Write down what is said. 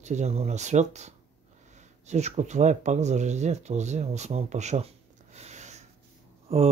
Отиде на свят. Всичко това е пак заради този Осман Паша.